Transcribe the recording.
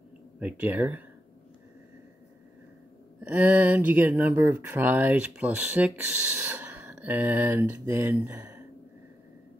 Right there. And you get a number of tries plus 6, and then